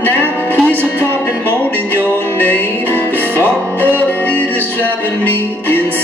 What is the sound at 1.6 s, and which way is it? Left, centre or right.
Music, left.